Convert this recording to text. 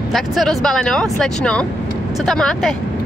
Tak co rozbaleno, slečno? Co tam máte?